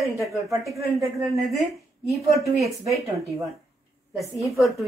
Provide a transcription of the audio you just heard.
Integral, particular integral என்னது? E power 2x by 21 plus e power 2.